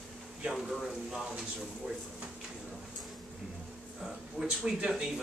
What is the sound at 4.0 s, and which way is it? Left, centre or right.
A man's voice, centre.